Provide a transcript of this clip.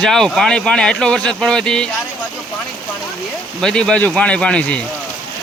જાઓ, પાણી પાણી. આટલો વરસાદ પડવાથી ચારે બાજુ પાણી જ પાણી છે. બધી બાજુ પાણી પાણી છે.